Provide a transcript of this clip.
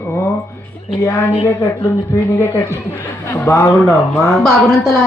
Yeah నిగే కట్లుంది, P నిగే కట్లు. బాగుండవమ్మా. బాగున్నంతలా.